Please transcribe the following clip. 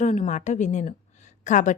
మాట వినెను. కాబట్టి.